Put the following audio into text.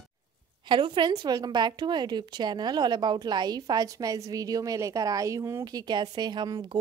Hello friends, welcome back to my YouTube channel all about life. आज मैं इस video में लेकर आई हूँ कि कैसे हम।